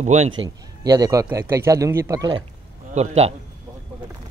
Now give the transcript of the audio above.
भुवन सिंह, यह देखो कैसा लुंगी पकड़े, कुर्ता।